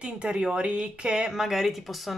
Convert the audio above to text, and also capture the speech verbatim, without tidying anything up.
Interiori che magari ti possono